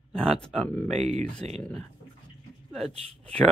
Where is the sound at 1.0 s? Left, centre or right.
Right.